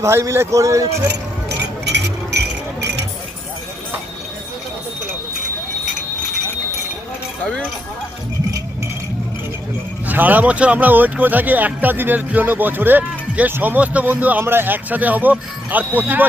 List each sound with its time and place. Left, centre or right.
0.0 s speech: right
10.1 s speech: right